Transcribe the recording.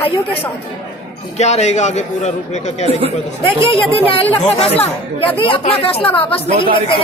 भाइयों के साथ। क्या रहेगा आगे पूरा रूपरेखा क्या रहेगी? देखिए, यदि न्यायालय अपना फैसला वापस नहीं लेते हैं।